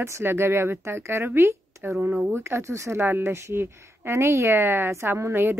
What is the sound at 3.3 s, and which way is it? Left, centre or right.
A woman's voice, right.